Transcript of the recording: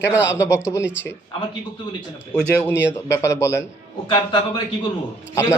কেন আপনার বক্তব্য নিচ্ছি। আমার কি বক্তব্য নিচ্ছেন আপনি? ওই যে উনি এর ব্যাপারে বলেন। ও কার, তার ব্যাপারে কি বলবো? আপনার।